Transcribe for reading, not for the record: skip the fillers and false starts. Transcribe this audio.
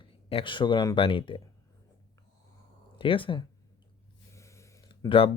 100 গ্রাম পানিতে, ঠিক আছে? দ্রাব্য।